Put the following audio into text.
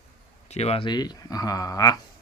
ચેવા છે? હા.